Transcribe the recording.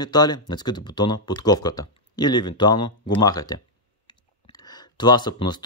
Детайли, натискате бутона подковката или евентуално го махате. Това са по.